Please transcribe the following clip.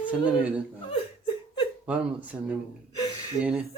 Sen de mi yedin? Var mı sende? Yeni.